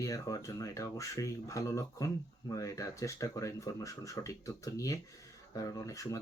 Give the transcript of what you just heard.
Clear হওয়ার জন্য এটা অবশ্যই ভালো লক্ষণ। এটা চেষ্টা করা ইনফরমেশন সঠিক তথ্য নিয়ে, কারণ অনেক সময়।